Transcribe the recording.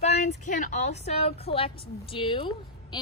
Vines can also collect dew.